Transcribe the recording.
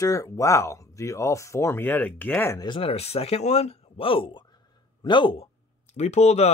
Wow, the Allform yet again. Isn't that our second one? Whoa. No. We pulled